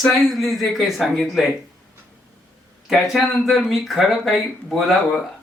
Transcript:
Precisely जे काही सांगितलंय त्याच्यानंतर मी खरं काही बोलावं.